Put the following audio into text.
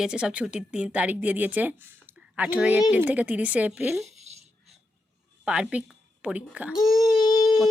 সব ছুটির দিন তারিখ দিয়ে দিয়েছে। 18ই এপ্রিল থেকে 30শে এপ্রিল পার্বিক পরীক্ষা।